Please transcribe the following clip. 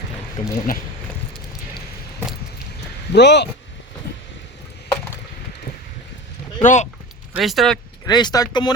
Ito muna. Bro! Bro! Restart ko muna.